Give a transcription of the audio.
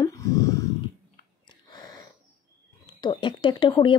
তো একটা একটা করিয়া।